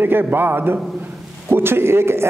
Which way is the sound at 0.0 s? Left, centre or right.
Right.